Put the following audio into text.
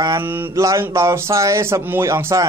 បានឡើងដល់41អង្សា។